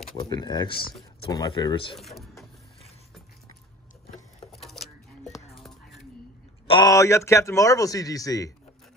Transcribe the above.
Weapon X. It's one of my favorites. Oh, you got the Captain Marvel CGC.